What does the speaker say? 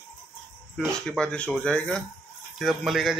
फिर उसके बाद ये सो जाएगा। फिर अब मलेगा।